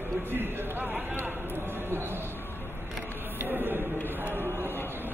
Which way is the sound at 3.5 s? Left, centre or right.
Right.